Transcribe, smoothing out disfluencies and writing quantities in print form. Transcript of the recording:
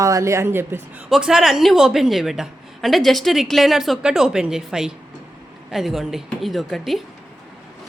కావాలి అని చెప్పేసి ఒకసారి అన్నీ ఓపెన్ చేయి బిడ్డ. అంటే జస్ట్ రిక్లైనర్స్ ఒక్కటి ఓపెన్ చేయి. 5 అదిగోండి, ఇదొకటి.